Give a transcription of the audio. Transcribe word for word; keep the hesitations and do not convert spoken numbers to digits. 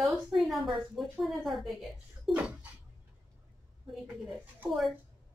Those three numbers, which one is our biggest? What do you think it is? Four.